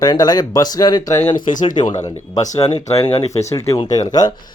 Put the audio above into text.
అలాగే బస్ కానీ ట్రైన్ కానీ ఫెసిలిటీ ఉండాలండి. బస్ కానీ ట్రైన్ కానీ ఫెసిలిటీ ఉంటే కనుక.